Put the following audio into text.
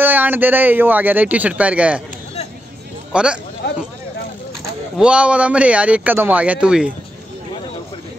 आने दे रहे, यो आ गया रे टी शर्ट पहन गया। और वो आवा था मेरे यार, एक कदम आ गया तू भी।